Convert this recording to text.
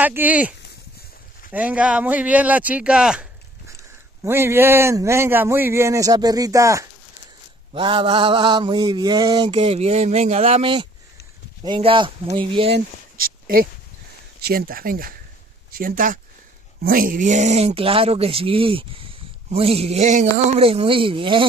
Aquí. Venga, muy bien la chica. Muy bien, venga, muy bien esa perrita. Va, va, va, muy bien, qué bien. Venga, dame. Venga, muy bien. Sienta, venga. Sienta. Muy bien, claro que sí. Muy bien, hombre, muy bien.